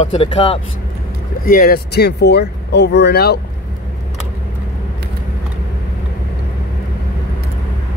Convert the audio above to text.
To the cops. Yeah, that's 10-4, over and out.